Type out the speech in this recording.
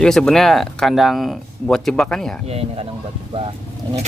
Jadi sebenarnya kandang buat jebakan ya? Iya, ini kandang buat jebak. Ini.